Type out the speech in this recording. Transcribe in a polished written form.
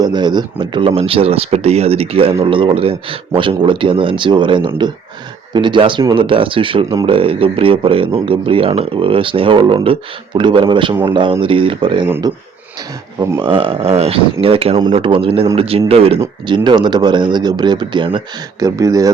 അതായത് മറ്റുള്ള മനുഷ്യരെ റെസ്പെക്റ്റ് ചെയ്യാതിരിക്കുക എന്നുള്ളത് വളരെ മോശം ക്വാളിറ്റിയാണെന്ന് അൻസിബ പറയുന്നുണ്ട്. പിന്നെ ജാസ്മിൻ വന്നിട്ട് ആസ് യൂഷ്വൽ നമ്മുടെ ഗബ്രിയെ പറയുന്നു. ഗബ്രിയാണ് സ്നേഹമുള്ളതുകൊണ്ട് പുള്ളി പറയുമ്പോൾ വിഷമം ഉണ്ടാകുന്ന രീതിയിൽ പറയുന്നുണ്ട്. അപ്പം ഇങ്ങനെയൊക്കെയാണ് മുന്നോട്ട് പോകുന്നത്. പിന്നെ നമ്മുടെ ജിൻഡോ വരുന്നു. ജിൻഡോ വന്നിട്ട് പറയുന്നത് ഗബ്രിയെ പറ്റിയാണ്. ഗബ്രി.